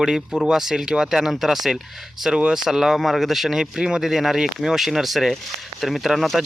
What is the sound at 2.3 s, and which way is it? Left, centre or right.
Speech, centre.